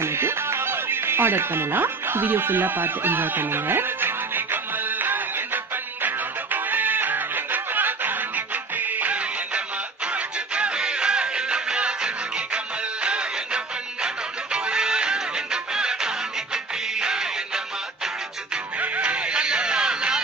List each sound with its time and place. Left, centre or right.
0.0 s music: right; by 17.3 s centre
18.8 s music: right